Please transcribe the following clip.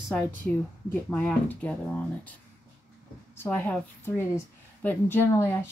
Decide to get my act together on it. So I have three of these, but generally I